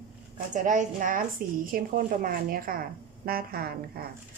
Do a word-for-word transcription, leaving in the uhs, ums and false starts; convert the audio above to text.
ก็จะได้น้ำสีเข้มข้นประมาณนี้ค่ะ น่าทานค่ะ